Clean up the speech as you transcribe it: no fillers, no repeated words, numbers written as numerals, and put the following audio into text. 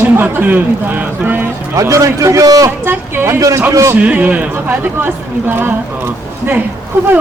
같은 네, 소리. 완전 왼쪽이요. 짧게 완전 왼쪽. 잠시 예. 저 봐야 될 것 같습니다. 네, 후보.